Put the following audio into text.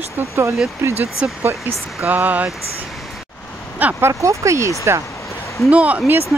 Что туалет придется поискать. А, парковка есть, да. Но местные